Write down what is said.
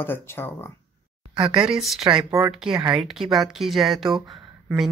अच्छा होगा। अगर इस ट्राइपॉड की हाइट की बात की जाए तो।